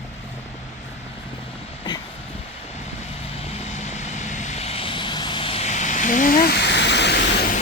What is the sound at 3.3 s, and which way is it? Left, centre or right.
Vehicle, left.